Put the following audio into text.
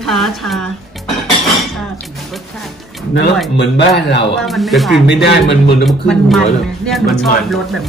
ชา ชาติรสชาติ เนอะเหมือนบ้านเราอ่ะจะกินไม่ได้มันเหมือนน้ำขึ้นหัวเลย เนี่ยหนูชอบรสแบบ